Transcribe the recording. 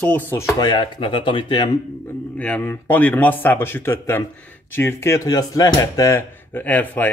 Szószos kajáknál, tehát amit ilyen panír masszába sütöttem csirkét, hogy azt lehet-e airfryer.